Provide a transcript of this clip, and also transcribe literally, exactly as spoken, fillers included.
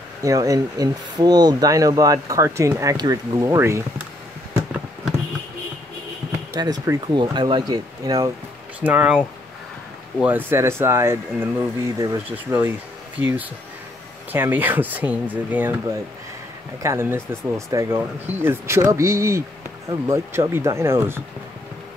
You know, in, in full Dinobot cartoon accurate glory. That is pretty cool. I like it. You know, Snarl was set aside in the movie. There was just really few cameo scenes of him, but I kind of miss this little Stego. He is chubby! I like chubby dinos.